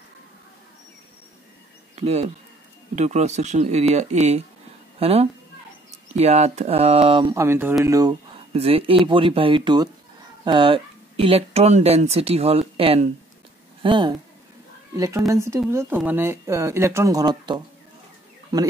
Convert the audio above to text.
Clear? এইটো cross section area এ, হয় না? ইয়াত আমি ধৰিলো যে এই পৰিবাহীটোত ইলেক্ট্ৰন ডেনচিটি হ'ল এন। হা, ইলেক্ট্ৰন ডেনচিটি বুজাতো মানে ইলেক্ট্ৰন ঘনত্ব, মানে।